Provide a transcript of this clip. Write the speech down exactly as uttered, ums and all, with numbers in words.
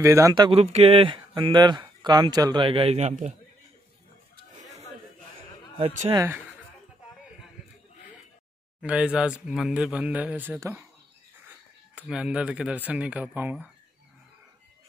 Vedanta group के अंदर काम चल रहा है गाइस यहाँ पे, अच्छा है गाइस। आज मंदिर बंद है वैसे तो, तो मैं अंदर के दर्शन नहीं कर पाऊँगा।